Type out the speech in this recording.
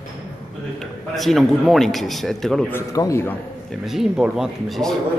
Siin on good morning siis, ettekalutused kangiga. Teeme siinpool, vaatame siis.